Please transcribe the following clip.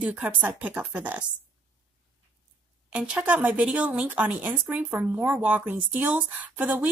Do curbside pickup for this. And check out my video link on the end screen for more Walgreens deals for the week.